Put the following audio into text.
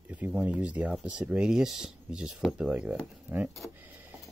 If you want to use the opposite radius, you just flip it like that, right?